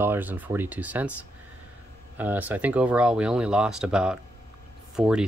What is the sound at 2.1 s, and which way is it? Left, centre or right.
Speech, centre.